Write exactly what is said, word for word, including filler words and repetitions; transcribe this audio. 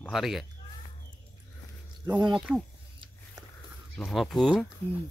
Bahari ke. Long hong apu. Long apu. Hmm.